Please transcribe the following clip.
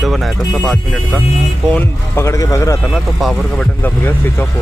बनाया था उसका 5 मिनट का। फ़ोन पकड़ के भग रहा था ना, तो पावर का बटन दब गया, स्विच ऑफ हो।